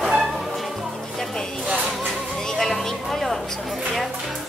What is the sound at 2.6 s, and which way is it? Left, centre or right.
Speech, centre.